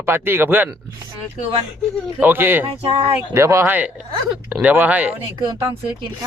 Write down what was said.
ปาร์ตี้กับเพื่อน เออคือวัน โอเค ไม่ใช่ เดี๋ยวพ่อให้ เดี๋ยวพ่อให้ นี่คือต้องซื้อกินข้าว